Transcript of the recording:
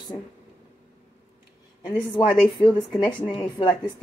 And this is why they feel this connection and they feel like this